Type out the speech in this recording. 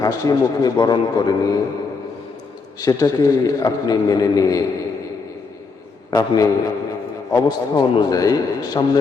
হাসি মুখে বরণ করে নিয়ে সেটাকেই আপনি মেনে নিয়ে আপনি অবস্থা অনুযায়ী সামনের।